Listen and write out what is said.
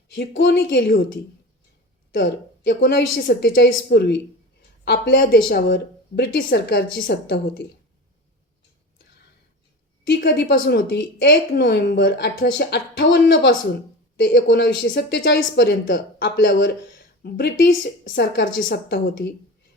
ही कोणी केली होती? तर 1947 पूर्वी आपल्या देशावर ब्रिटिश सरकारची सत्ता होती. ती कधीपासून होती? 1 नोव्हेंबर 1858पासून ते 1947पर्यंत आपल्यावर ब्रिटिश सरकारची सत्ता होती.